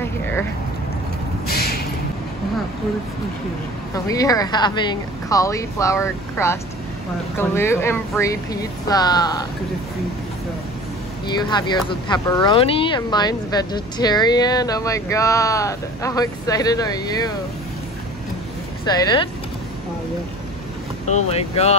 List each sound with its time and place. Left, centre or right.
0.0 s a sound: centre
1.5 s a sound: left
3.9 s speech: centre
11.2 s speech: centre
18.9 s speech: centre
21.1 s speech: left